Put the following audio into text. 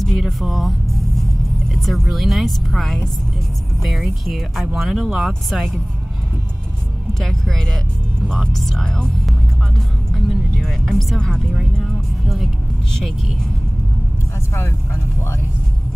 Beautiful. It's a really nice price. It's very cute. I wanted a loft so I could decorate it loft style. Oh my god, I'm going to do it. I'm so happy right now. I feel like shaky. That's probably from the Pilates.